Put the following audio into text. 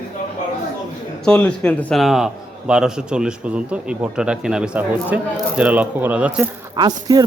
40 কিনতেছে না, 1240 পর্যন্ত এই ভুট্টাটা কেনা বেচা হচ্ছে, যেটা লক্ষ্য করা যাচ্ছে আজকের।